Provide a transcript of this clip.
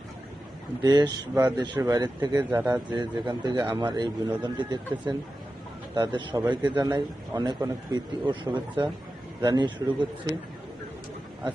দেশ বা দেশের বাইরের থেকে যারা যে যেখান থেকে আমার এই বিনোদনটি দেখতেছেন, তাদের সবাইকে জানাই অনেক অনেক প্রীতি ও শুভেচ্ছা জানিয়ে শুরু করছি।